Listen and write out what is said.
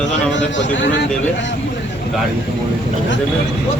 আমাদের ক্ষতিপূরণ দেবে, গাড়ি তো বলেছে দিয়ে দেবে।